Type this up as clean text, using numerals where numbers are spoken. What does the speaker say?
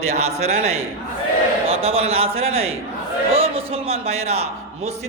আছে না নাই? কথা বলেন, আছে না নাই? ও মুসলমান ভাইয়েরা, মসজিদ।